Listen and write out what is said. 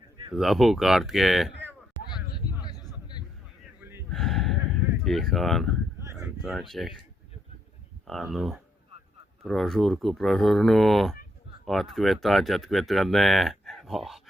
Забув картки. Тихон, Антончик. А ну, прожурку, прожурну. Отквитать, отквитане. О.